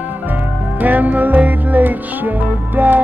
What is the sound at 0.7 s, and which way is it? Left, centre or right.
Music, right.